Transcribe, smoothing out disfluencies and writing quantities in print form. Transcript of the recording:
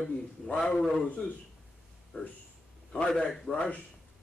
Wild roses or hardback brush.